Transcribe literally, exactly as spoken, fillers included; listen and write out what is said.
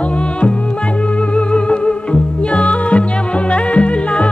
មិនញញឹមនៅ។